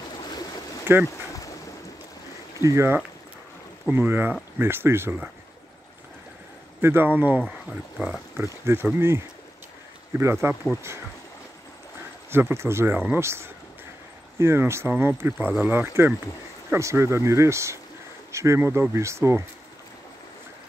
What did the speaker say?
Kamp, ki ga ponuja mesto Izola. Nedavno ali pa pred letom dni je bila ta pot zaprta za javnost in enostavno pripadala kampu, kar seveda ni res, če vemo, da v bistvu.